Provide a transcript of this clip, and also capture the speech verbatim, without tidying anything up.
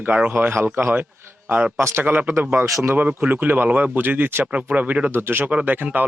গাঢ় হয়, হালকা হয়। আর পাঁচটা কালার আপনাদের সুন্দরভাবে খুলে খুলে ভালোভাবে বুঝিয়ে দিচ্ছি। আপনার পুরো ভিডিওটা ধৈর্য সহকারে দেখেন তাহলে।